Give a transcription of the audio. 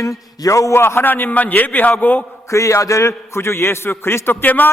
여호와 하나님만 예배하고 그의 아들 구주 예수 그리스도께만.